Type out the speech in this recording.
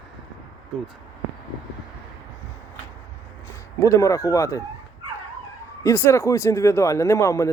Тут. Будемо рахувати. І все рахується індивідуально. Нема в мене.